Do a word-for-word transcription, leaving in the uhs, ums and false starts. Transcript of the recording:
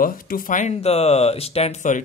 To find the stand sorry.